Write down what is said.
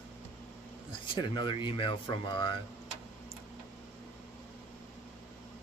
I get another email from